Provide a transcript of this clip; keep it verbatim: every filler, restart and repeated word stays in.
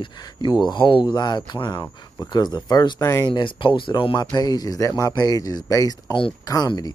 You a whole live clown, because the first thing that's posted on my page is that my page is based on comedy.